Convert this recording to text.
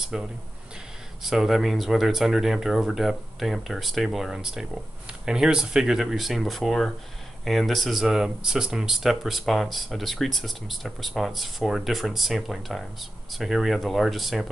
Stability. So that means whether it's underdamped or overdamped or stable or unstable. And here's a figure that we've seen before, and this is a system step response, a discrete system step response for different sampling times. So here we have the largest sampling